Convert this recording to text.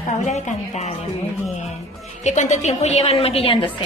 Paula de Cantabria, muy bien. ¿Qué cuánto tiempo llevan maquillándose?